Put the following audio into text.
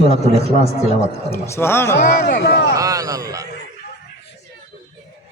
সূরাতুল ইখলাস তেলাওয়াত করলাম। সুবহানাল্লাহ।